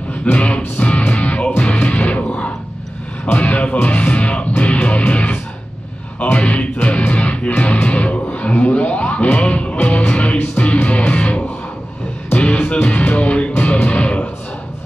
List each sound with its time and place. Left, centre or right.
0.2 s music: left